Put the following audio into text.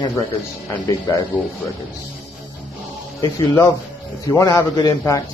Records and Big Bad Wolf Records. If you want to have a good impact,